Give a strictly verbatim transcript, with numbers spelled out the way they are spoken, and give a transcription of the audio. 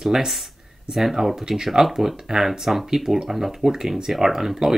Less than our potential output, and some people are not working, they are unemployed.